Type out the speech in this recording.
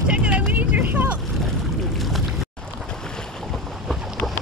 Check it out, we need your help.